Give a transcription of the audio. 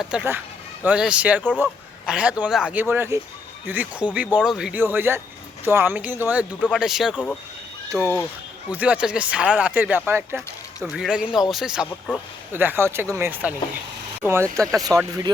যাত্রাটা তোমাদের সাথে শেয়ার করবো। আর হ্যাঁ, তোমাদের আগেই বলে রাখি, যদি খুবই বড় ভিডিও হয়ে যায় তো আমি কিন্তু তোমাদের দুটো পার্টে শেয়ার করবো। তো বুঝতে পারছো আজকে সারা রাতের ব্যাপার একটা, তো ভিডিওটা কিন্তু অবশ্যই সাপোর্ট করো। তো দেখা হচ্ছে একদম মেন স্থানে গিয়ে। তোমাদের তো একটা শর্ট ভিডিও।